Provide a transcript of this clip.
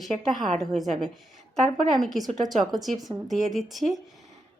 একটা হার্ড হয়ে যাবে। তারপরে আমি কিছুটা চকো চিপস দিয়ে দিচ্ছি।